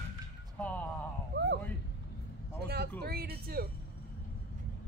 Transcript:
Oh, boy. That was So now too close. 3-2.